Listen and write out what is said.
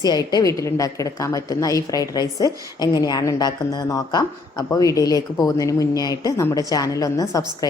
ആയിട്ട് വീട്ടിലുണ്ടാക്കിയെടുക്കാൻ പറ്റുന്ന ഈ ഫ്രൈഡ് റൈസ് എങ്ങനെയാണ് ഉണ്ടാക്കുന്നത് നോക്കാം. അപ്പോൾ വീഡിയോയിലേക്ക് പോകുന്നതിന് മുന്നേ ആയിട്ട് നമ്മുടെ ചാനലൊന്ന് സബ്സ്ക്രൈബ്